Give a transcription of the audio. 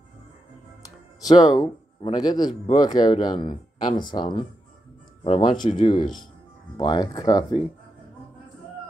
So, when I get this book out on Amazon, what I want you to do is buy a copy.